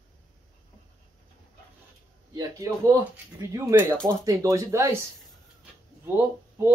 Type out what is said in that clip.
E aqui eu vou dividir o meio. A porta tem 2,10. Vou pôr.